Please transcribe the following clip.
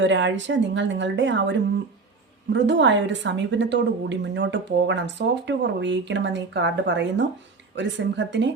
ഒരാഴ്ച നിങ്ങൾ നിങ്ങളുടെ ആ ഒരു മൃദുവായ ഒരു സമീപനത്തോടു കൂടി മുന്നോട്ട് പോകണം. സോഫ്റ്റ് പവർ ഉപയോഗിക്കണമെന്ന് ഈ കാർഡ് പറയുന്നു. ഒരു സിംഹത്തിനെ.